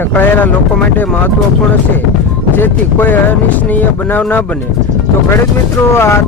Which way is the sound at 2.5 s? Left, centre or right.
Left.